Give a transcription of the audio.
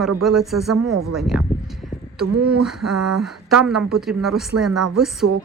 Робили це замовлення. Тому там нам потрібна рослина висока.